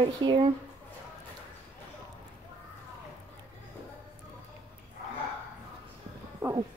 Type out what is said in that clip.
Right here. Oh.